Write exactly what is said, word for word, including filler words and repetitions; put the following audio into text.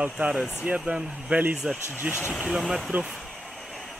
Altares jeden, Belize trzydzieści kilometrów.